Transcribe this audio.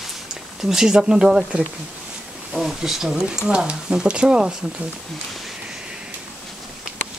Ty musíš zapnout do elektriky. O, ty jsi to vypla. No potřebovala jsem to vypnout.